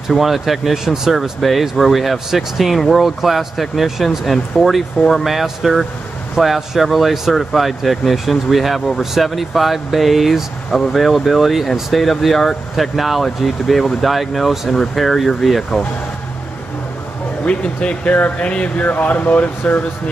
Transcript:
To one of the technician service bays where we have 16 world-class technicians and 44 master class Chevrolet certified technicians. We have over 75 bays of availability and state-of-the-art technology to be able to diagnose and repair your vehicle. We can take care of any of your automotive service needs.